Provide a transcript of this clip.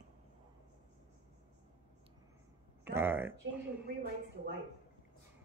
All right. Changing three lights to white.